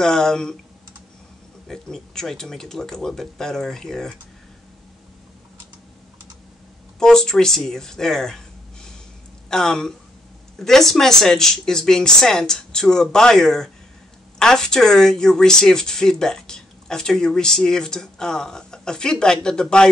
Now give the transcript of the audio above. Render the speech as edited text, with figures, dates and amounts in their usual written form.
Let me try to make it look a little bit better here. Post receive, there. This message is being sent to a buyer after you received feedback, after you received a feedback that the buyer